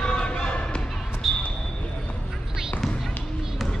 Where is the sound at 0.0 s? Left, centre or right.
Left.